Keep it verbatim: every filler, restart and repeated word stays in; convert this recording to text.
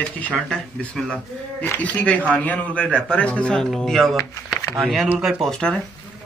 इसकी शर्ट है, बिस्मिल्लाह। ये इसी का ही हानिया नूर का ही रैपर है इसके साथ दिया हुआ, हानिया नूर का ही पोस्टर है।